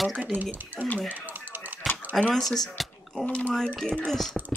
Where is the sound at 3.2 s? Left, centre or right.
Left.